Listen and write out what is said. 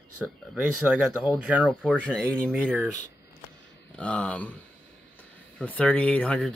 So basically I got the whole general portion, 80 meters, from 3,800.